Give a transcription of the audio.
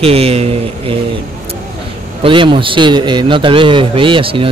Que podríamos decir, no tal vez de despedida, sino